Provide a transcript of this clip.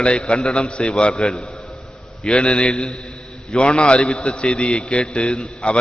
கண்டனம் செய்வார்கள். ஏனெனில் யோனா அறிவித்த செய்தியை கேட்டு.